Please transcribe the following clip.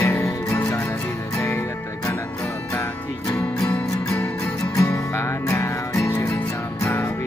Was gonna be the day that they're gonna throw it back to you. By now, you should have somehow.